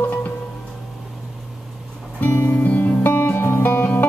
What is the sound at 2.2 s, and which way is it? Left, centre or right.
Music, left.